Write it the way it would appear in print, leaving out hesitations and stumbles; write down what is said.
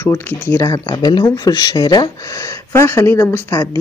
كتيرة هنقابلهم في الشارع، فخلينا مستعدين.